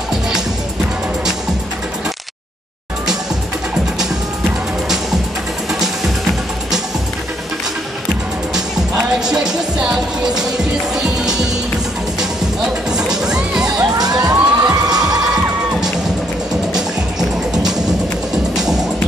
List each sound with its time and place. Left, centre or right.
8.5 s music: centre
13.9 s a sound: right
16.7 s music: centre